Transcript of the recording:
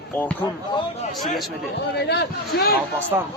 Orkun pası geçmedi. Alparslan.